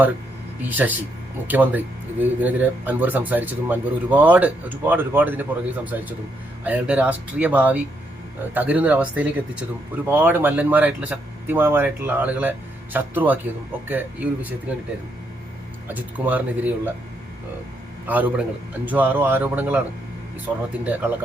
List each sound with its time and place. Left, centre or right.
0.6 s speech: centre
15.9 s speech: centre
18.0 s speech: centre
20.8 s speech: centre